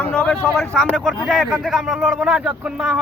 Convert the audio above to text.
সামনে হবে, সবার সামনে করতে যাই। এখান থেকে আমরা লড়বো না যতক্ষণ না।